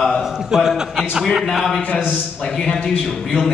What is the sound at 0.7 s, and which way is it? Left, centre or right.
Speech, centre.